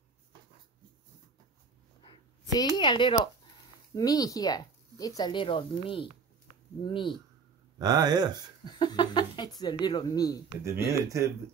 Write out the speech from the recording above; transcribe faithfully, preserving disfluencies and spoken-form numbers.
See, a little me here. It's a little me. Me. Ah, yes. It's a little me. A diminutive.